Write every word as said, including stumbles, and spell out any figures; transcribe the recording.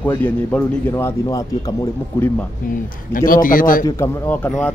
Kwendia nyĩmbo, rĩu ningĩ nĩwathiĩ nĩwatuĩka mũrĩ- mũkulima. Mm. Na Ningĩ nĩwoka twatigĩte- nĩwatuĩka woka.